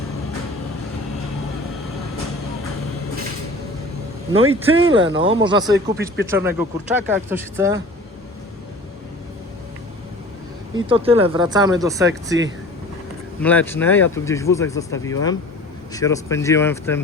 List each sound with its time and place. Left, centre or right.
4.3 s speech: right
5.1 s speech: centre
10.8 s speech: centre
13.4 s speech: centre